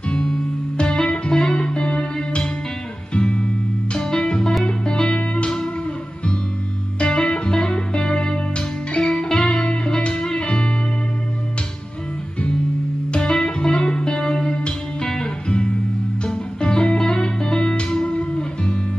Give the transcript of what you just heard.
(no speech)